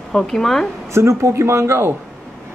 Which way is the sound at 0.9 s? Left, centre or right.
Right.